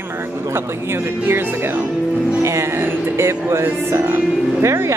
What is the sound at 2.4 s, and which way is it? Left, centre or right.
Speech, right.